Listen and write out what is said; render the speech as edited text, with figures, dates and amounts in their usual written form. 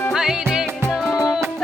হায়রে।